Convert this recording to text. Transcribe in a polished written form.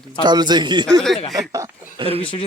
चालूच आहे की. तर विश्वजित.